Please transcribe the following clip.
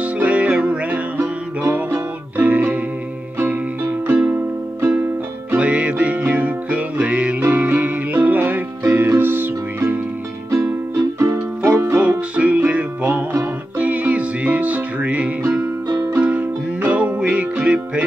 Lay around all day and play the ukulele. Life is sweet for folks who live on Easy Street. No weekly pay.